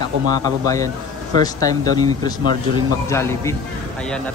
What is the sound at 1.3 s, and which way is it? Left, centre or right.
A man's voice, centre.